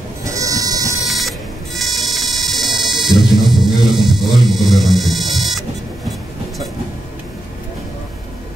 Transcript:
Será accionado por medio de la computadora el motor de arranque.